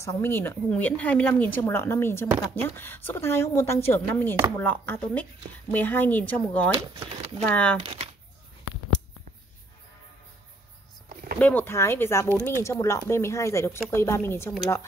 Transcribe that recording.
60.000 ạ. Hùng Nguyễn 25.000 cho một lọ, 50.000 cho một cặp nhé. Super 2 hormone tăng trưởng 50.000 cho một lọ, Atonic 12.000 cho một gói. Và B1 Thái với giá 40.000 cho một lọ, B12 giải độc cho cây 30.000 cho một lọ.